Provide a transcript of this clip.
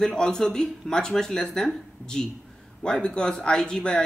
Will also be much, much less than G. Why? Because Ig by